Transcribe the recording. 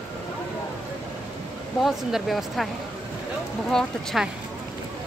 बहुत सुंदर व्यवस्था है, बहुत अच्छा है।